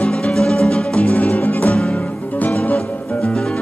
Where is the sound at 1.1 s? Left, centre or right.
Left.